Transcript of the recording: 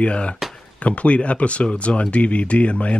Complete episodes on DVD in my